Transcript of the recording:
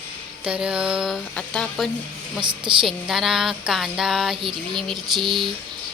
तर आता आपण मस्त शेंगदाणा, कांदा, हिरवी मिरची.